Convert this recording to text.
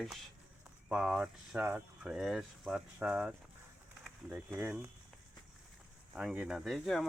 পাট শাক, ফ্রেশ পাট শাক দেখেন আঙ্গিনাতে। এই যে আমার।